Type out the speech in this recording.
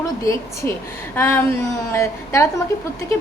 দেখছে, তারা তোমাকে প্রত্যেকে।